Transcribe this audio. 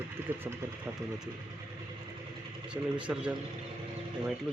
વ્યક્તિગત સંપર્ક થતો નથી. છેલ્લે વિસર્જન, એમાં એટલું.